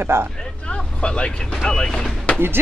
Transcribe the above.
About? I quite like it. I like it. You do?